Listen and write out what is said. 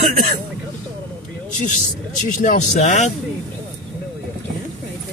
She's now sad.